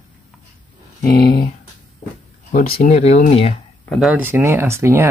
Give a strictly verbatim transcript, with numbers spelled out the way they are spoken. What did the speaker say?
Ini, oh di sini Realme ya. Padahal di sini aslinya.